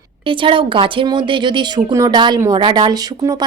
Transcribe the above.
এছাড়াও গাছের মধ্যে যদি শুকনো ডাল, মরা ডাল, শুকনো